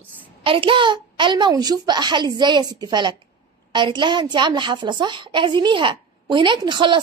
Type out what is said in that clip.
قالت لها ألما ونشوف بقى حل إزاي يا ست فلك. قالت لها انت عامله حفلة صح؟ اعزميها وهناك نخلص.